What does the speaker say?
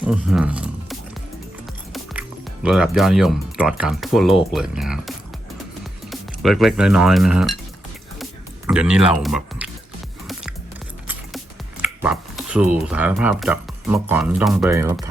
อื้อหือ ระดับยอดนิยมตลอดการทั่วโลกเลยนะครับ เล็กๆ น้อยๆนะฮะ เดี๋ยวนี้เราแบบ ปรับสู่สถานภาพจากเมื่อก่อนต้องไปรับ